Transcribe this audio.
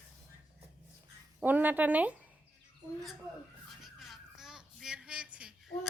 ওড়নাটা নে। বের হয়েছে।